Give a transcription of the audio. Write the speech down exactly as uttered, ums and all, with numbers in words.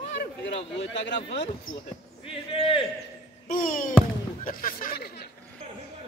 Claro que gravou, ele tá gravando, porra. Firme! Bum!